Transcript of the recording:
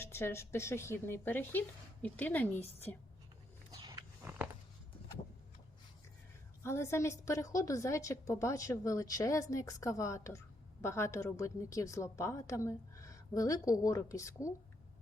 Через пішохідний перехід йти на місці. Але замість переходу зайчик побачив величезний екскаватор, багато робітників з лопатами, велику гору піску.